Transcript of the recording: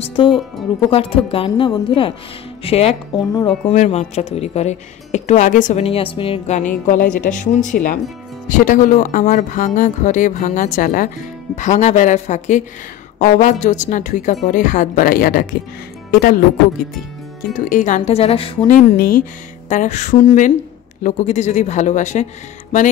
সমস্ত রূপকার্থক গান না বন্ধুরা, সে এক অন্য রকমের মাত্রা তৈরি করে। একটু আগে সাবিনা ইয়াসমিনের গানে গলায় যেটা শুনছিলাম সেটা হলো, আমার ভাঙা ঘরে ভাঙা চালা, ভাঙা বেড়ার ফাঁকে অবাক জ্যোৎস্না ঢুইকা পড়ে হাত বাড়াইয়া ডাকে। এটা লোকগীতি, কিন্তু এই গানটা যারা শোনেননি তারা শুনবেন, লোকগীতি যদি ভালোবাসে। মানে।